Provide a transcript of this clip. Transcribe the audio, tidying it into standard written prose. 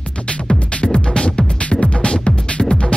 (no speech)